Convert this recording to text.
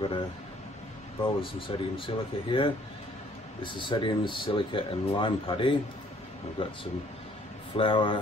Got a bowl with some sodium silica here. This is sodium silica and lime putty. I've got some flour.